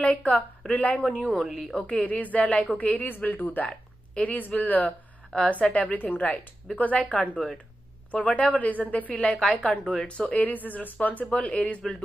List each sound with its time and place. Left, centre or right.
0.0 s speech: left
1.2 s speech: centre
1.7 s speech: left
3.6 s speech: left
5.3 s speech: left
8.4 s speech: left